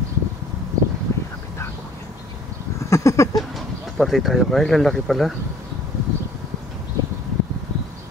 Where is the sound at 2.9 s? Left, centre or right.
Left.